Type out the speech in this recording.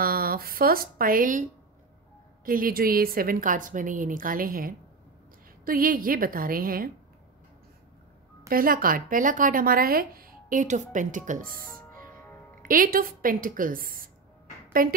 First pile के लिए जो ये 7 कार्ड्स मैंने ये निकाले हैं, तो ये बता रहे हैं। पहला कार्ड हमारा है 8 of Pentacles. 8 of Pentacles.